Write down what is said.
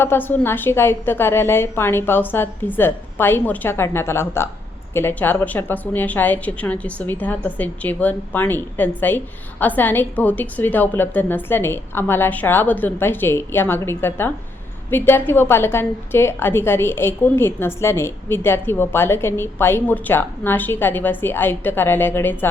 पासून नाशिक आयुक्त कार्यालय पाणी पावसात भिजत पायी मोर्चा काढण्यात आला होता. गेल्या 4 वर्षांपासून या शाळेत शिक्षणाची सुविधा तसेच जेवण, पाणी टंचाई असे अनेक भौतिक सुविधा उपलब्ध नसल्याने आम्हाला शाळा बदलून पाहिजे या मागणीकरता विद्यार्थी व पालकांचे अधिकारी ऐकून घेत नसल्याने विद्यार्थी व पालक यांनी पायी मोर्चा नाशिक आदिवासी आयुक्त कार्यालयाकडे.